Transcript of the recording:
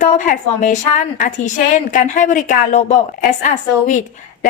Platformation อาทิเช่น การให้บริการ Robot as a Service แล